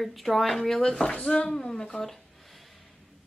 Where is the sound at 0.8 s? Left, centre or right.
Centre.